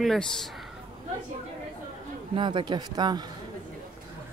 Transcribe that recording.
Να τα και αυτά.